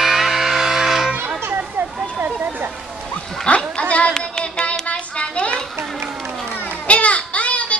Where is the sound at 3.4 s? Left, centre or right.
Left.